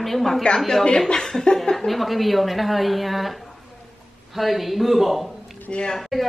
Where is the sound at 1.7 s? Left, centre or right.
Centre.